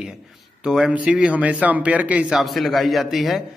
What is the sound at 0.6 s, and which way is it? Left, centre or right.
A man's voice, centre.